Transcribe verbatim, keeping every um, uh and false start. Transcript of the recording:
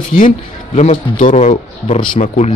كافيين بلا ما تدوروا بالرشمه كل.